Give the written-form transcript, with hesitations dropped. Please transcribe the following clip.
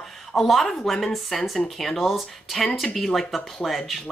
A lot of lemon scents and candles tend to be like the pledge.